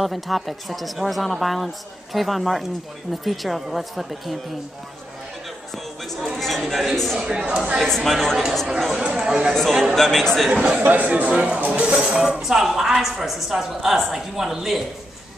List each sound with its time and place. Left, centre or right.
0.0 s speech: centre
6.0 s speech: centre
7.2 s speech: centre
7.8 s speech: centre
9.0 s a woman's voice: centre
9.9 s speech: centre
10.5 s a woman's voice: centre
10.8 s speech: right
11.1 s speech: right
12.2 s a woman's voice: centre